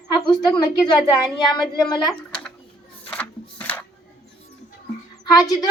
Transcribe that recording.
हा पुस्तक नक्कीच वाचा. आणि यामधले मला हा चित्र.